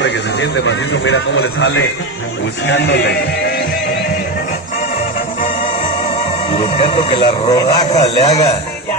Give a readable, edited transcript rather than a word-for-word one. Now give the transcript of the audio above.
Que se siente macizo, mira cómo le sale buscándole. Buscando que la rodaja le haga.